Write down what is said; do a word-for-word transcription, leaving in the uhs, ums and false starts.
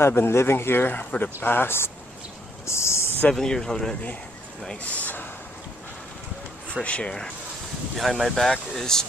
I've been living here for the past seven years already. Nice. Fresh air. Behind my back is